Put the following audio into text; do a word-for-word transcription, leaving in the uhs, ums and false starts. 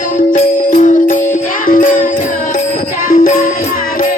मूर्ती ध्यानात, त्याचा.